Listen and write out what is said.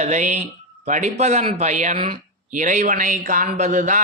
அதை படிப்பதன் பயன் இறைவனை காண்பதுதான்.